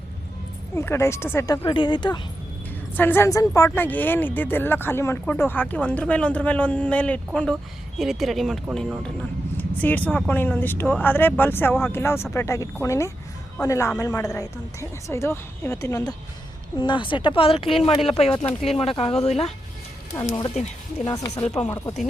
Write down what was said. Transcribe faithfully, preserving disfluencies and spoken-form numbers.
ಈ ಕಡೆ ಎಷ್ಟು ಸೆಟಪ್ ರೆಡಿ ಆಯಿತು. ಸಣ್ಣ ಸಣ್ಣ ಸಣ್ಣ ಪಾಟ್ನಾಗ ಏನು ಇದ್ದಿದ್ದೆಲ್ಲ ಖಾಲಿ ಮಾಡಿಕೊಂಡು ಹಾಕಿ ಒಂದ್ರ ಮೇಲೆ ಒಂದ್ರ ಮೇಲೆ ಒಂದು ಮೇಲೆ ಇಟ್ಕೊಂಡು ಈ ರೀತಿ ರೆಡಿ ಮಾಡ್ಕೊಂಡು ನೋಡ್ರಿ. ನಾನು ಸೀಡ್ಸು ಹಾಕೊಂಡು ಇನ್ನೊಂದಿಷ್ಟು, ಆದರೆ ಬಲ್ಬ್ಸ್ ಯಾವ ಹಾಕಿಲ್ಲ, ಅವು ಸಪ್ರೇಟಾಗಿ ಇಟ್ಕೊಂಡಿನಿ. ಅವನ್ನೆಲ್ಲ ಆಮೇಲೆ ಮಾಡಿದ್ರೆ ಆಯಿತು ಅಂಥೇಳಿ. ಸೊ ಇದು ಇವತ್ತಿನೊಂದು ನಾ ಸೆಟಪ್. ಆದ್ರೆ ಕ್ಲೀನ್ ಮಾಡಿಲ್ಲಪ್ಪ ಇವತ್ತು. ನಾನು ಕ್ಲೀನ್ ಮಾಡೋಕ್ಕಾಗೋದು ಇಲ್ಲ. ನಾನು ನೋಡ್ತೀನಿ, ದಿನ ಸ್ವಲ್ಪ ಸ್ವಲ್ಪ ಮಾಡ್ಕೋತೀನಿ.